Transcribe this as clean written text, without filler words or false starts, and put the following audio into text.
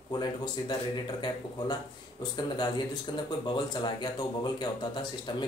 Coolant को सीधा radiator cap को खोला, उसके अंदर डाल दिया। तो उसके अंदर कोई बबल चला गया तो बबल क्या होता था, सिस्टम में।